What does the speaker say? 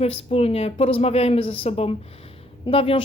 Wspólnie, porozmawiajmy ze sobą, nawiążmy.